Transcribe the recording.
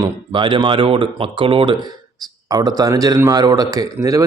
ഭാര്യമാരോട്, മക്കളോട്, അവിടുത്തെ അനുചരന്മാരോടൊക്കെ നിരവധി.